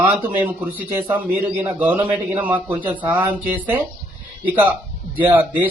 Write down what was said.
వంతు మేము కృషి చేస్తాం. మీరు గిన గవర్నమెంట్ గిన మాకు కొంచెం సహాయం చేస్తే ఇక దేశ.